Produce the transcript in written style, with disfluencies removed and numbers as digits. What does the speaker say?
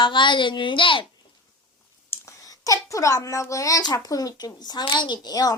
막아야 되는데 테프로 안 막으면 작품이 좀 이상하게 돼요.